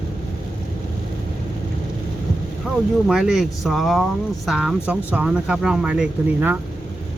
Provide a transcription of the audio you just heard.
เข้าอยู่หมายเลข2322นะครับน้องหมายเลขตัวนี้เนาะ